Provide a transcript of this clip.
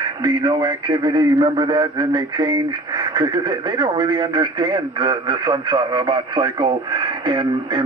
be no activity. Remember that? Then they changed because they don't really understand the Sunspot cycle and